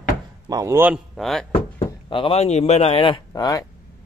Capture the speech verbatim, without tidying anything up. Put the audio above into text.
Mỏng luôn. Đấy. Và các bác nhìn bên này này. Đấy.